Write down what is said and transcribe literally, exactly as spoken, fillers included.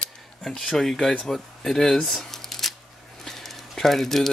and show you guys what it is. Try to do this.